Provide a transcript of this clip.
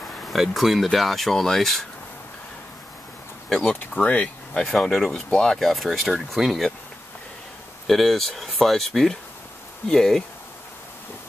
I'd cleaned the dash all nice. It looked gray. I found out it was black after I started cleaning it. It is 5-speed. Yay.